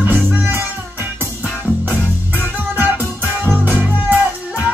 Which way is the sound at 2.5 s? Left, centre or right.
Right.